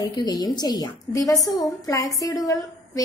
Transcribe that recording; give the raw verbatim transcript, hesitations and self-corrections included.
കഴിക്കുകയും ചെയ്യാം. ദിവസവും ഫ്ലാക്സ് സീഡുകൾ.